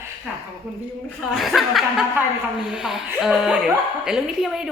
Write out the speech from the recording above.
ค่ะขอบคุณพี่ยุ่งนะคะสำหรับการท้าทายในครั้งนี้ค่ะ เออเดี๋ยวแต่เรื่องนี้พี่ยังไม่ได้ดู